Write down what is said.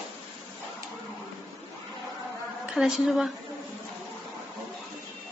看得清楚不？